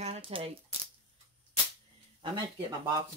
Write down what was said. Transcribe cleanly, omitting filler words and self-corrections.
Kind of tape. I meant to get my boxing.